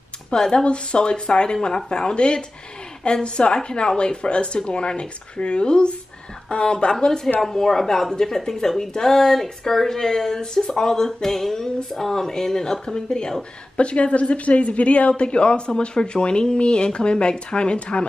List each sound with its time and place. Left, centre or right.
0.3 s a woman's voice: centre
13.7 s speech: left